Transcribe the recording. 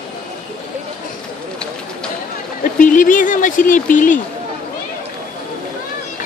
पीली भी है इसमें मछली, पीली।